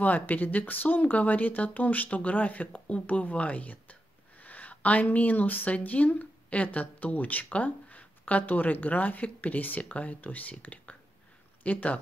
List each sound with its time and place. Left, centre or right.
0.0 s speech: left
9.8 s speech: left